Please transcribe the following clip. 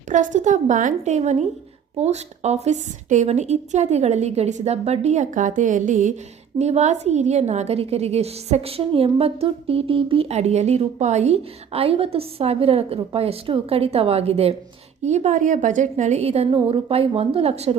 ಪ್ರಸ್ತುತ ಬ್ಯಾಂಕ್ ಠೇವಣಿ, post office ಠೇವಣಿ ಇತ್ಯಾದಿಗಳಲ್ಲಿ ಗಳಿಸಿದ ಬಡ್ಡಿಯ ಖಾತೆಯಲ್ಲಿ ನಿವಾಸಿ ಹಿರಿಯ ನಾಗರಿಕರಿಗೆ ಸೆಕ್ಷನ್ 80 TTB ಅಡಿಯಲ್ಲಿ ರೂಪಾಯಿ 50,000 ರೂಪಾಯಿಯಷ್ಟು ಕಡಿತವಾಗಿದೆ. ಈ ಬಾರಿಯ ಬಜೆಟ್ನಲ್ಲಿ ಇದನ್ನು ರೂಪಾಯಿ 1 ಲಕ್ಷ.